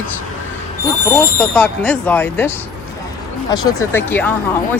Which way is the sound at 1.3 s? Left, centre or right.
Centre.